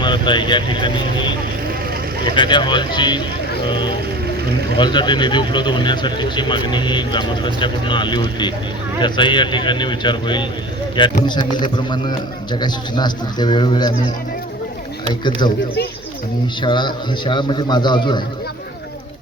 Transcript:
इमारत आहे. या ठिकाणी ही एखाद्या हॉलसाठी निधी उपलब्ध होण्यासाठीची मागणी ही ग्रामस्थांच्याकडून आली होती, त्याचाही या ठिकाणी विचार होईल. या तुम्ही सांगितल्याप्रमाणे ज्या काही सूचना असतील त्या वेळोवेळी आम्ही ऐकत जाऊ. आणि शाळा ही शाळा म्हणजे माझा आजू आहे.